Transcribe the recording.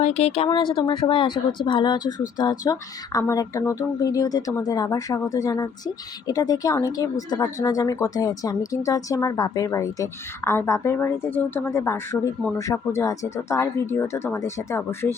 সবাইকে কেমন আছো তোমরা সবাই? আশা করছি ভালো আছো, সুস্থ আছো। আমার একটা নতুন ভিডিওতে তোমাদের আবার স্বাগত জানাচ্ছি। এটা দেখে অনেকেই বুঝতে পারছো না যে আমি কোথায় আছি। আমি কিন্তু আছি আমার বাপের বাড়িতে। আর বাপের বাড়িতে যেহেতু আমাদের বাৎসরিক মনসা পুজো আছে, তো তার ভিডিও তো তোমাদের সাথে অবশ্যই।